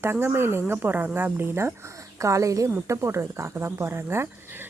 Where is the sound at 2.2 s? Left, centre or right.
Right.